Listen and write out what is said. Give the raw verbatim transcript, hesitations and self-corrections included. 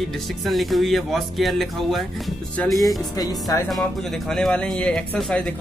Description लिखी हुई है, वॉश केयर लिखा हुआ है। तो चलिए इसका ये साइज हम आपको जो दिखाने वाले हैं ये एक्सल साइज दिखा।